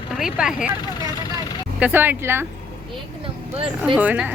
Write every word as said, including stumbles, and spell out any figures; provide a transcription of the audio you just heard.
Trip आहे. कसं वाटलं? एक नंबर. हो ना.